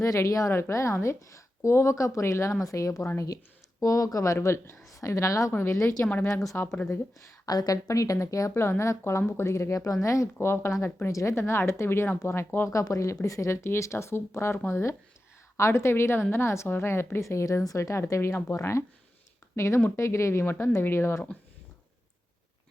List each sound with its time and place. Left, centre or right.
0.0 s speech: left
4.4 s speech: left
4.9 s a woman's voice: left
5.5 s speech: left
6.5 s speech: left
7.4 s speech: left
8.5 s speech: left
12.6 s speech: left